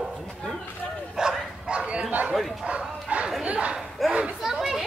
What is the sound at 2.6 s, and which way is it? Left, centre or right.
Bow-wow, centre.